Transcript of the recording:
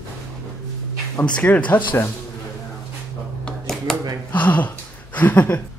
I'm scared to touch them. It's moving.